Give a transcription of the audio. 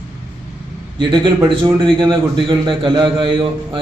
ജിടെക്കിൽ പഠിച്ചുകൊണ്ടിരിക്കുന്ന കുട്ടികളുടെ കലാകായിക.